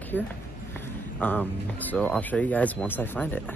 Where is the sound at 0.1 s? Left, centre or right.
Left.